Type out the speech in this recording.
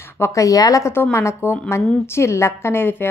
ఒక ఏలకతో మనకు మంచి లక్ అనేది.